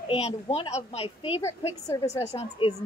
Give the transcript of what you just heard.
And one of my favorite quick service restaurants is